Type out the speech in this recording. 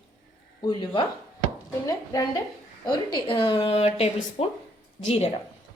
ഉലുവ, പിന്നെ 1 table spoon ജീരകം.